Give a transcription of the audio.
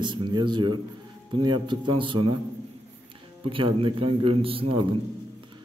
İsmini yazıyor. Bunu yaptıktan sonra bu kağıdın ekran görüntüsünü alın.